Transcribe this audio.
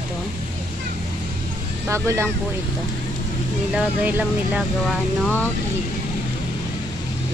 Ito. Bago lang po ito. Nilagay lang nila gawa ng.